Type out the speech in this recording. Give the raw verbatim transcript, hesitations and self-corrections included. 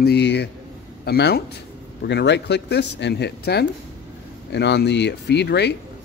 The amount, we're gonna right click this and hit ten. And on the feed rate,